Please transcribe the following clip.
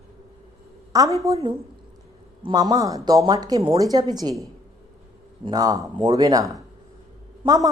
আমি বললুম, মামা দম আটকে মরে যাবে যে। না, মরবে না। মামা।